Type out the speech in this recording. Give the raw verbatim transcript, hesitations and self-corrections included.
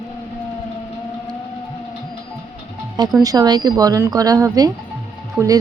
এখন সবাইকে বরণ করা হবে ফুলের।